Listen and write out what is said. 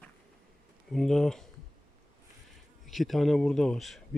Bunda iki tane burada var.